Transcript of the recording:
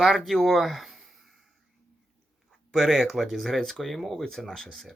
Кардіо в перекладі з грецької мови — це наше серце.